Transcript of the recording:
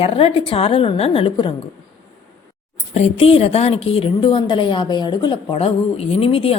ఎర్రటి చారలున్న నలుపు రంగు. ప్రతి రథానికి 250 అడుగుల పొడవు, 8